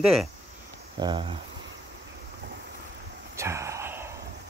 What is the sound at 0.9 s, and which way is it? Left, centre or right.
Speech, centre.